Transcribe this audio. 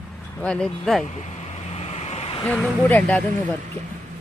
വലുതായത്. ഇനി ഒന്നും കൂടെ ഉണ്ട്, അതൊന്ന് പറിക്കാം.